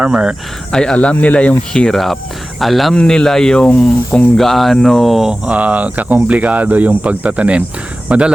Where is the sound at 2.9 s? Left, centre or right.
Centre.